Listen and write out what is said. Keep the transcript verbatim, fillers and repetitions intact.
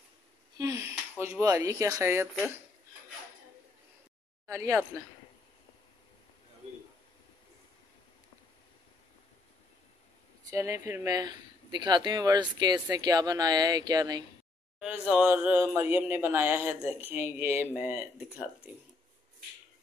खुशबू आ रही है, क्या खैरियत? खा लिया आपने? चलें फिर मैं दिखाती हूँ वर्ष के इसने क्या बनाया है क्या नहीं। और मरियम ने बनाया है, देखें ये मैं दिखाती हूँ।